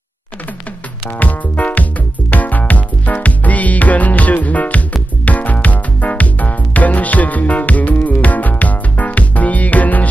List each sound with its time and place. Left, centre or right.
1.1 s music: left